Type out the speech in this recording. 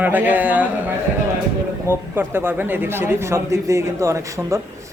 এটাকে মুভ করতে পারবেন এদিক সেদিক, সব দিক দিয়ে কিন্তু অনেক সুন্দর।